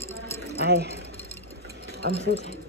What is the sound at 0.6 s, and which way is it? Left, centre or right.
Speech, right.